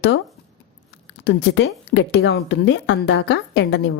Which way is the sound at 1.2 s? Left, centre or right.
Left.